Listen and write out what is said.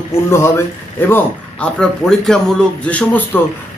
পূর্ণ হবে এবং আপনার পরীক্ষামূলক যে সমস্ত